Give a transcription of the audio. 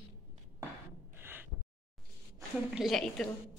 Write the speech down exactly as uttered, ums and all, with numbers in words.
Lihat itu.